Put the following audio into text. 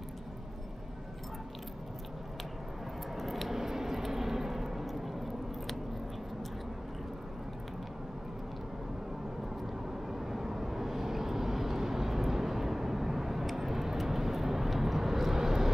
(no speech)